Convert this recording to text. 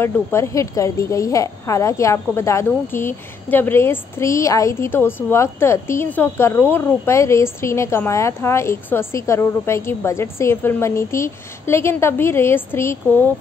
Duper hit कर दी गई है। हालांकि आपको बता दूं कि जब रेस 3 आई थी तो उस वक्त 300 करोड़ रुपए रेस 3 ने कमाया था। 180 करोड़ रुपए की बजट से ये फिल्म बनी थी, लेकिन तब भी रेस 3 को